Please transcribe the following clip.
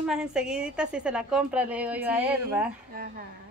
Más enseguidita si se la compra, le digo yo a él, va. Ajá.